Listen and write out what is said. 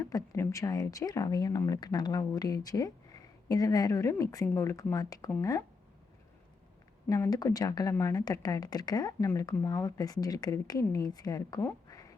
10 நிமிஷம் ஆயிடுச்சு. ரவையும் நம்மளுக்கு நல்லா ஊறிடுச்சு. இதை வேற ஒரு மிக்சிங் பவுலுக்கு மாற்றிக்கோங்க. நான் வந்து கொஞ்சம் அகலமான தட்டாக எடுத்திருக்கேன். நம்மளுக்கு மாவை பிசைஞ்செடுக்கிறதுக்கு இன்னும் ஈஸியாக இருக்கும்.